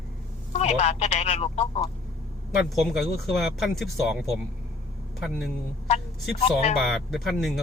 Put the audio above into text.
ไม่บาทจะได้ละลูกต้อง บ้านผมก็คือว่า1,012ผม1,012 บาทหรือ1,100